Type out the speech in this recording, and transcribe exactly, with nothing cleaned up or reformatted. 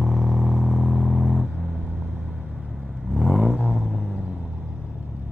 (no speech)